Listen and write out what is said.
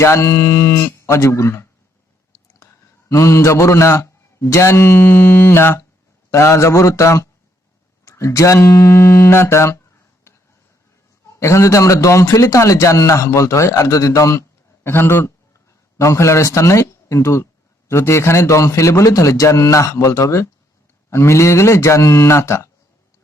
জান অজীব গুণ, নুন জবর না, জান্না, তা জবর তা, জান্নাতা। এখানে যদি আমরা দম ফেলি তাহলে জান্নাহ বলতে হয়, আর যদি দম, এখান তো দম ফেলার স্থান নেই, কিন্তু যদি এখানে দম ফেলে বলি তাহলে জান্নাহ বলতে হবে, আর মিলিয়ে গেলে জান্নাতা।